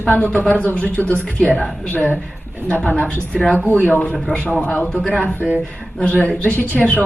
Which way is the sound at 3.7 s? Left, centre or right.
Left.